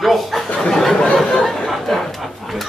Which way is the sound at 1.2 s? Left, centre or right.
Centre.